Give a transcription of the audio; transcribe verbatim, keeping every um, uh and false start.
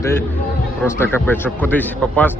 Людей просто капець, щоб кудись попасти.